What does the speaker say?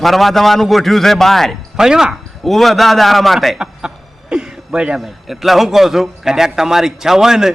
ફરવા જવાનું ગોઠવ્યું છે બહાર. ફરવા? ઉવે, 10 દાડા માટે. બરાબર. એટલે હું કહું છું, કદાચ તમારી ઈચ્છા હોય ને.